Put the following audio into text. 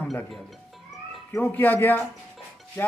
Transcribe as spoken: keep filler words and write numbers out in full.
हमला किया गया। क्यों किया गया? क्या?